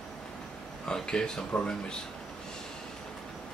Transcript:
Okay, some problem with.